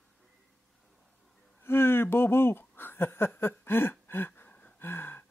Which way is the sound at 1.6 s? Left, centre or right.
Left.